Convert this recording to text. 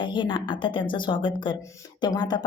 आहे ना, आता त्यांचं स्वागत कर. तेव्हा आता.